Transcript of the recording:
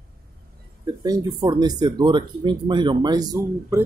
Depende do fornecedor aqui, vem de uma região, mas o